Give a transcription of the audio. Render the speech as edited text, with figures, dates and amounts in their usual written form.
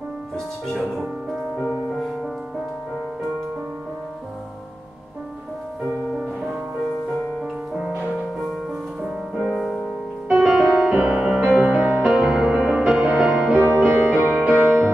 Vesti piano.